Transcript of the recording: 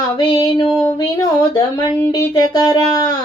Venu వినోదమండితకరా.